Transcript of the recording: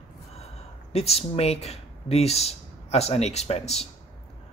Let's make this as an expense.